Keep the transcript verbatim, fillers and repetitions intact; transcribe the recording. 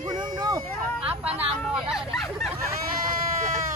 คุณนึงดู อาปานางนอนแล้ว